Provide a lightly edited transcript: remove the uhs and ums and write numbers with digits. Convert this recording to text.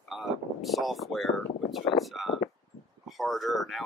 software, which was harder. Now